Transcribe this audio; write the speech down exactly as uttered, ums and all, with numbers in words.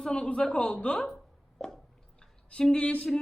Sana uzak oldu. Şimdi yeşilin